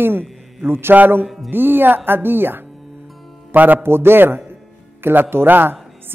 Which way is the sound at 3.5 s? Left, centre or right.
Right.